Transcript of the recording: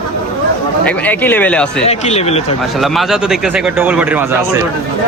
একই লেভেলে আছে। একই লেভেলে থাকবে। মাশাআল্লাহ, মাজা তো দেখতেছি একবার ডবল বডির মাজা আছে।